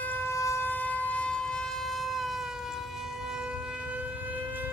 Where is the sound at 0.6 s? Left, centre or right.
Left; by 1.6 s centre.